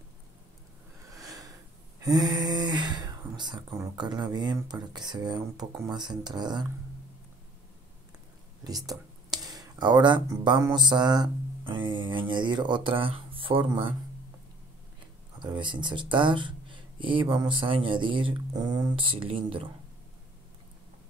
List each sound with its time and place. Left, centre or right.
1.1 s a sound: centre
2.0 s speech: centre
8.6 s speech: centre
15.3 s speech: centre